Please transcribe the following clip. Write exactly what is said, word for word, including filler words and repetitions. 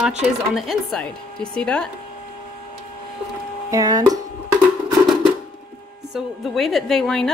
Notches on the inside. Do you see that? And so the way that they line